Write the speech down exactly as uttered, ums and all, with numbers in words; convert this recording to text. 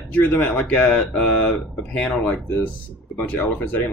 Drew them at like a, a, a panel like this, a bunch of elephants. I didn't.